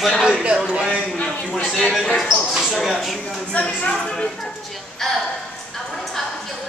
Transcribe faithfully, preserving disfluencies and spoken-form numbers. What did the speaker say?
Throw it away. If you want to save it, you still got, what do you got in here? Oh, I want to talk with you a little.